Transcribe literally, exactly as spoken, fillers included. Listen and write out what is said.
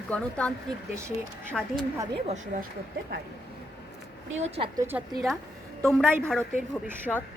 গণতান্ত্রিক দেশে স্বাধীনভাবে বসবাস করতে পারি। প্রিয় ছাত্রছাত্রীরা, তোমরাই ভারতের ভবিষ্যৎ।